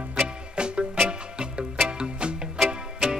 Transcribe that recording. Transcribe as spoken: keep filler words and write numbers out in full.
(no speech)